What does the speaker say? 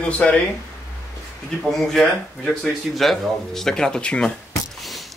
Jednu sérii, že ti pomůže, víš, jak se jistí dřev? Jo, Si taky natočíme.